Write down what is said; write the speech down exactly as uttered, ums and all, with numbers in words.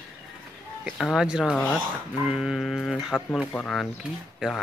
कि आज रात ख़त्मुल कुरान की रात।